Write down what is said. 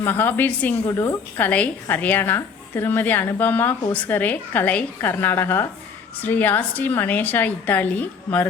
மகாபீர் சிங் குடு, கலை, ஹரியானா. திருமதி அனுபமா ஹோஸ்கரே, கலை, கர்நாடகா. ஸ்ரீ யாஸ்ரீ மனேஷா, இத்தாலி.